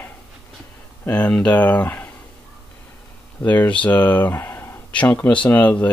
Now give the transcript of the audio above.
And there's a chunk missing out of the